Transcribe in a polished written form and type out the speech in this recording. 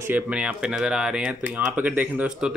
Shape में यहाँ पे नजर आ रहे हैं। तो यहाँ पे अगर देखें दोस्तों तो।